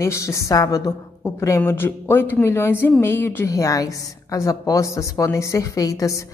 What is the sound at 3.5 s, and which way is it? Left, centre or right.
A woman's voice, left.